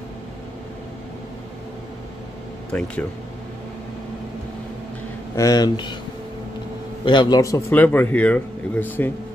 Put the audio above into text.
Thank you. And we have lots of flavor here, you can see.